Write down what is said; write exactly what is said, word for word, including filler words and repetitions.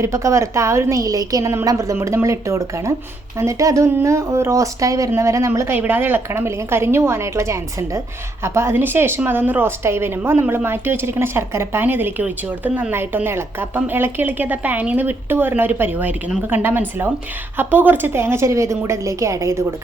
പരിപ്പൊക്കെ വറുത്ത ആ ഒരു നെയ്യിലേക്ക് തന്നെ നമ്മുടെ അമൃതം പൊടി നമ്മൾ ഇട്ട് കൊടുക്കുകയാണ്. എന്നിട്ട് അതൊന്ന് റോസ്റ്റായി വരുന്നവരെ നമ്മൾ കൈവിടാതെ ഇളക്കണം, ഇല്ലെങ്കിൽ കരിഞ്ഞു പോകാനായിട്ടുള്ള ചാൻസ് ഉണ്ട്. അപ്പോൾ അതിനുശേഷം അതൊന്ന് റോസ്റ്റായി വരുമ്പോൾ നമ്മൾ മാറ്റി വെച്ചിരിക്കുന്ന ശർക്കര പാൻ ഇതിലേക്ക് ഒഴിച്ചു കൊടുത്ത് നന്നായിട്ടൊന്ന് ഇളക്കുക. അപ്പം ഇളക്കി ഇളക്കി അത് ആ പാനിൽ നിന്ന് വിട്ടു പോരുന്ന ഒരു പരുവായിരിക്കും, നമുക്ക് കണ്ടാൽ മനസ്സിലാവും. അപ്പോൾ കുറച്ച് തേങ്ങ ചെരുവേതും കൂടെ അതിലേക്ക് ആഡ് ചെയ്ത് കൊടുക്കുക.